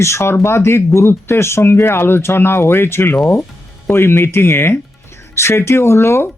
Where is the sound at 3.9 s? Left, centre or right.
Left.